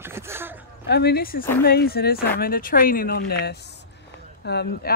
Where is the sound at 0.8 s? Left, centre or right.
Left.